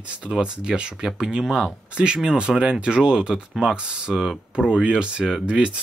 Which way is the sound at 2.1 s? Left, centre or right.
Right.